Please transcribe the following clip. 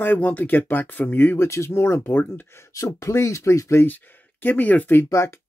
I want to get back from you, which is more important. So please, please, please give me your feedback.